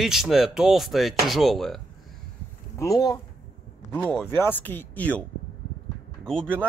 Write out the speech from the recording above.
Личное, толстое, тяжелое. Дно, вязкий ил. Глубина.